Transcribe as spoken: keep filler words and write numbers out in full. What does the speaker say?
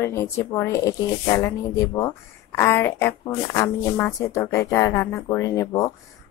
নিয়েছি, পরে এটি তেলানি দেব। আর এখন আমি মাছের তরকারিটা রান্না করে নেব।